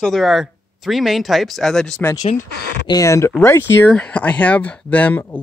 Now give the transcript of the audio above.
So there are three main types, as I just mentioned, and right here I have them